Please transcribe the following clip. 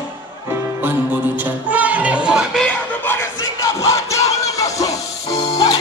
One body chat. Let me everybody sing that part.